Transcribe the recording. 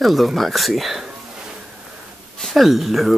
Hello, Moxie. Hello.